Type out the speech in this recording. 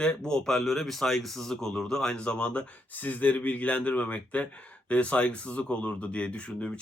Bu hoparlöre bir saygısızlık olurdu. Aynı zamanda sizleri bilgilendirmemek de saygısızlık olurdu diye düşündüğüm için.